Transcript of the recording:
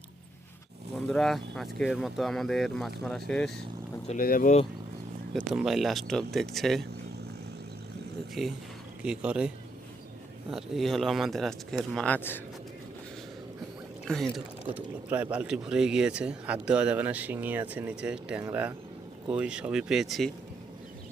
বন্ধুরা, আজকের মতো আমাদের মাছ মারা শেষ, চলে যাব। প্রথম ভাই লাস্ট অফ দেখছে, দেখি কি করে। আর এই হলো আমাদের আজকের মাছ। এই দেখো কতগুলো, প্রায় বালতি ভরেই গিয়েছে, হাত দেওয়া যাবে না, শিঙি আছে নিচে, ট্যাংরা, কই সবই পেয়েছি।